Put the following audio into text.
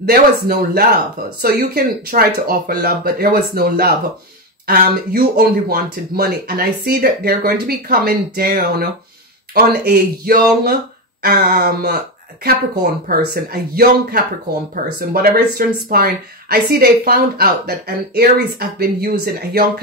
There was no love. So you can try to offer love, but there was no love. You only wanted money. And I see that they're going to be coming down on a young Capricorn person, a young Capricorn person, whatever is transpiring. I see they found out that an Aries have been using a young